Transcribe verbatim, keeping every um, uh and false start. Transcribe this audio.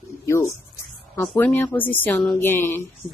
yo. An premye pozisyon nou gen.